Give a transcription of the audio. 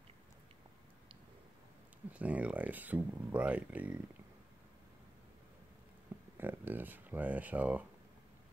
This thing is like super bright, dude. Got this flash off.